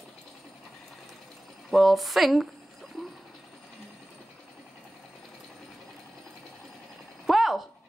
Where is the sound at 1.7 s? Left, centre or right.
Centre.